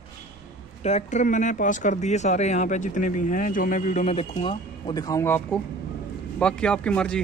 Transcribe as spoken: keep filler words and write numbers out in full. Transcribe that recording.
Tractor मैंने पास कर दिए सारे यहाँ पे जितने भी हैं, जो मैं वीडियो में देखूंगा वो दिखाऊंगा आपको, बाकी आपकी मर्जी।